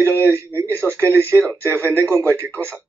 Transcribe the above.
Yo le dije, ¿esos qué le hicieron? Se ofenden con cualquier cosa.